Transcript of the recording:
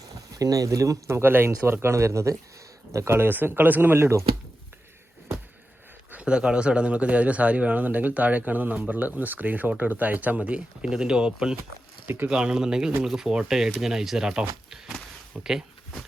പിന്നെ ഇതിലും നമുക്ക് ലൈൻസ് വർക്കാണ് വരുന്നത്. കളേഴ്സ് ഇങ്ങനെ മെല്ലെ ഇടും. ഇതാ കളേഴ്സ് ഇടാം. നിങ്ങൾക്ക് ഏതെങ്കിലും സാരി വേണമെന്നുണ്ടെങ്കിൽ താഴെ കാണുന്ന നമ്പറിൽ ഒന്ന് സ്ക്രീൻഷോട്ട് എടുത്ത് അയച്ചാൽ മതി. പിന്നെ ഇതിന്റെ ഓപ്പൺ പിക്ക് കാണണമെന്നുണ്ടെങ്കിൽ നിങ്ങൾക്ക് ഫോട്ടോ ആയിട്ട് ഞാൻ അയച്ചു തരാം കേട്ടോ. ഓക്കെ.